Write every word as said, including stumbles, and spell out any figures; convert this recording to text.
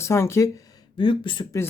Sanki büyük bir sürpriz.